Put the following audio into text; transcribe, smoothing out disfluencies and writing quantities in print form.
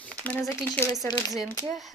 У мене закінчилися родзинки.